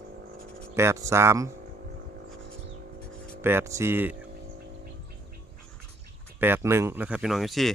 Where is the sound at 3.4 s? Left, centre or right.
Centre.